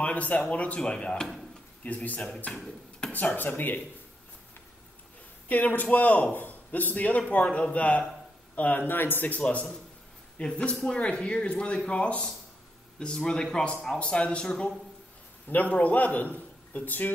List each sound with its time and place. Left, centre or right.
0.0 s speech: left
0.7 s speech: centre
1.8 s a man's voice: left
2.5 s speech: centre
3.1 s a man's voice: left
5.5 s a man's voice: left
10.3 s speech: left
15.4 s a man's voice: left